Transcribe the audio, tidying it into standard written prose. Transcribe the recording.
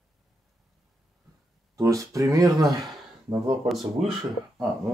То есть примерно на два пальца выше.